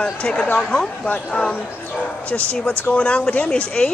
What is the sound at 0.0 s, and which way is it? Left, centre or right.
Speech, centre.